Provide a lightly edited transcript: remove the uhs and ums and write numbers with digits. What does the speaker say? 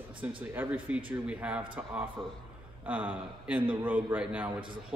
Essentially every feature we have to offer in the Rogue right now, which is a whole.